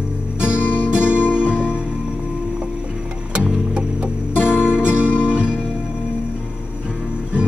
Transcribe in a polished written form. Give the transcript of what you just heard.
(no speech)